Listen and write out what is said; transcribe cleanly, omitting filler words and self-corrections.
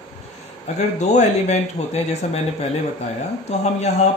अगर दो एलिमेंट होते हैं जैसा मैंने पहले बताया, तो हम यहाँ